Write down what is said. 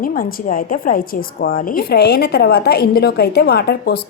మంచిగా అయితే ఫ్రై చేసుకోవాలి. ఫ్రై అయిన తర్వాత ఇందులోకి అయితే వాటర్ పోసుకోవాలి.